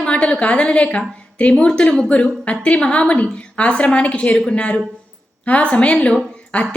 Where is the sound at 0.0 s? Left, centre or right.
Left.